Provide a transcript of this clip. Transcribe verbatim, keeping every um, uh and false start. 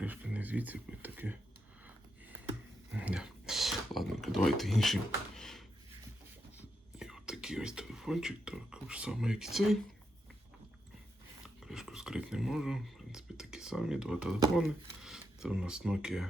Кришка не звідси, бо таке. Ні. Ладненько, давайте інший. І от такий ось телефончик, також само, як і цей. Кришку скрити не можу. В принципі, такі самі два телефони. Це у нас Nokia.